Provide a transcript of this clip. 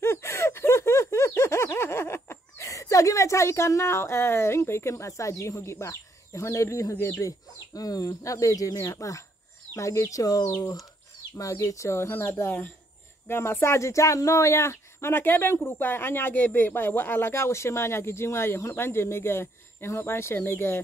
So gị mechaa, you can now, ee, nkwe ike massage ihu gị kpa ịhụ n'ebe ihu gị ebe akpa eji eme ya kpa, ma gị chọọ, ma gị chọọ ịhụ na da ga massage cha nnọọ ya. Mana ka ebe m kwurukwa anya gị ebe kpa ịgba ala ga awụshi m anya gị ji nwayọọ hụrụ kpa nji eme gị, ịhụrụ kpa nshi eme gị.